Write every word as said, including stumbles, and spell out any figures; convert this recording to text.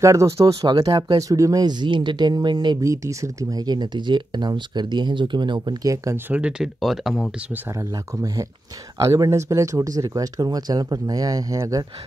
नमस्कार दोस्तों, स्वागत है आपका इस वीडियो में। जी एंटरटेनमेंट ने भी तीसरी तिमाही के नतीजे अनाउंस कर दिए हैं, जो कि मैंने ओपन किया है कंसोलिडेटेड और अमाउंट इसमें सारा लाखों में है। आगे बढ़ने से पहले छोटी सी रिक्वेस्ट करूंगा, चैनल पर नए आए हैं अगर।